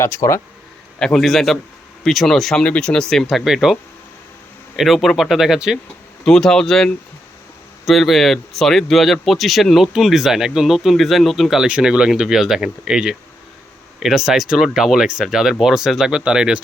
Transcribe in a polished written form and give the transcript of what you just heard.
কাজ করা। এখন ডিজাইনটা পিছনে, সামনে পিছনে সেম থাকবে। এটার উপরে পাটটা দেখাচ্ছি। 2012, সরি, 2025-এর নতুন ডিজাইন, একদম নতুন ডিজাইন, নতুন কালেকশন এগুলো কিন্তু ভিউয়ার্স দেখেন। এই যে এটা সাইজটা হলো XXL, যাদের বড় সাইজ লাগবে তারা এই ড্রেসটা।